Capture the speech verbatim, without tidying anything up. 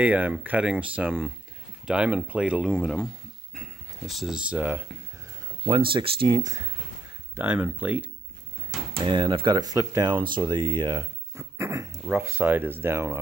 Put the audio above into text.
I'm cutting some diamond plate aluminum. This is uh, one sixteenth diamond plate, and I've got it flipped down so the uh, rough side is down.